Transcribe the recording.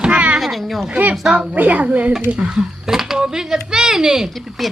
ก็ยังยอก รีบต้องเปียกเลย เป็นโควิดแล้วสินี่ จะไปเปลี่ยน